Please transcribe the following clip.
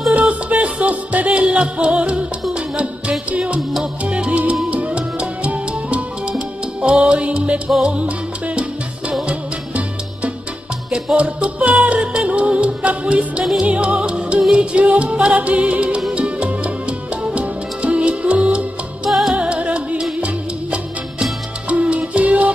Otros besos te den la fortuna que yo no te di. Hoy me convenzo que por tu parte nunca fuiste mío, ni yo para ti, ni tú para mí, ni yo.